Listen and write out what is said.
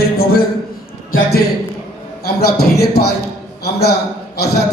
এই নোবেল যাতে আমরা ফিরে পাই, আমরা আশা।